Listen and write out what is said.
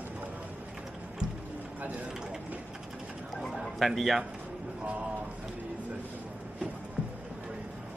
3D 啊。哦，3D。